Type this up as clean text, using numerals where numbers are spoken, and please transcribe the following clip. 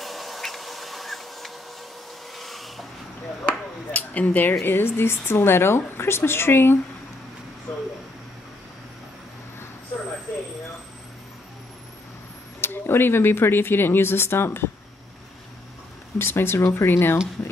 And there is the stiletto Christmas tree. It would even be pretty if you didn't use a stump. It just makes it real pretty now.